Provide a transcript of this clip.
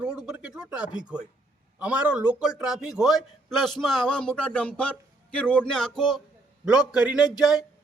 Road ઉપર કેટલો traffic હોય, અમારો લોકલ ટ્રાફિક હોય, પ્લસમાં આવા મોટા ડમ્ફર કે રોડને આખો બ્લોક કરીને જ જાય.